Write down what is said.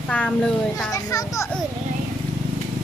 ตามเลยตาม จะเข้า เลย ตัวอื่นเลยอะ